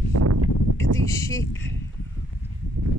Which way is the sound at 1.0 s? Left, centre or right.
Centre.